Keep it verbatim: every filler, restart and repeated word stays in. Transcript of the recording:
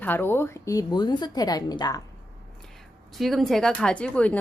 바로 이 몬스테라입니다. 지금 제가 가지고 있는